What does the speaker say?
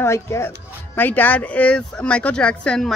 I like it. My dad is Michael Jackson.